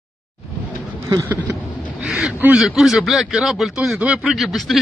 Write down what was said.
Кузя, Кузя, блядь, корабль тонет, давай прыгай быстрее.